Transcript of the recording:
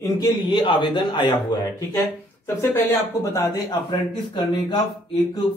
इनके लिए आवेदन आया हुआ है। ठीक है, सबसे पहले आपको बता दें, अप्रेंटिस करने का एक